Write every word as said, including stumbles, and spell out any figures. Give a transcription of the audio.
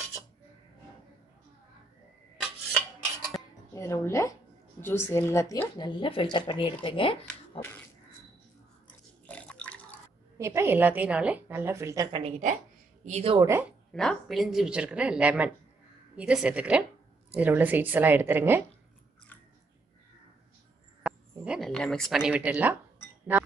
இதில் உள்ள ஜூஸ் எல்லாத்தையும் நல்லா ஃபில்டர் பண்ணி எடுத்துங்க. இப்போ எல்லாத்தையும் நான் நல்லா ஃபில்டர் பண்ணிக்கிட்டேன். இதோட நான் பிழிஞ்சு வச்சுருக்கிற லெமன் இதை சேர்த்துக்கிறேன். இதில் உள்ள சீட்ஸ் எல்லாம் எடுத்துருங்க. இதை நல்லா மிக்ஸ் பண்ணி விட்டுடலாம். நான்.